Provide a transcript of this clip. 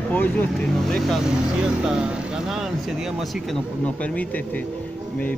Pollo nos dejan cierta ganancia, digamos así, que nos permite.